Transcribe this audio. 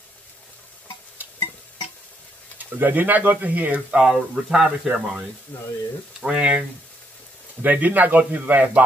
They did not go to his retirement ceremony. No, yeah. And they did not go to his last ball.